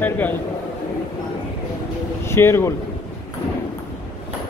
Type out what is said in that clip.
Side पे आ जाओ। शेर गुल।